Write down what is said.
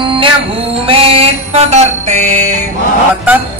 भूमेत्वदर्ते. तत्.